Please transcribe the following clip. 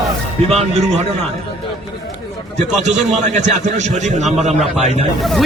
বিমান দুর্ঘটনা যে কতজন মারা গেছে এখনো সঠিক নাম্বার আমরা পাই না।